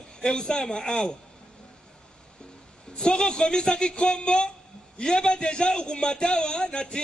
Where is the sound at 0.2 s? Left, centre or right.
Left.